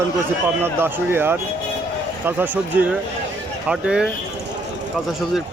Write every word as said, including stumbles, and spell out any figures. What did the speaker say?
করছি পাবনার দাশুড়িয়ার কাঁচা সবজির হাটে। কাঁচা সবজির।